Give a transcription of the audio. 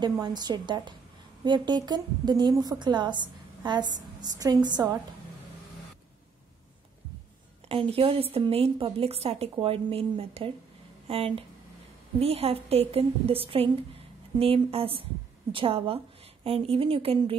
Demonstrate that. We have taken the name of a class as StringSort, and here is the main public static void main method, and we have taken the string name as Java, and even you can